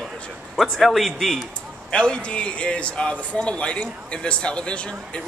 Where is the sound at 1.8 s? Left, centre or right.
Centre.